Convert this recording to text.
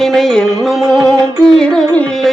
இன்னமும் தீரவில்லை.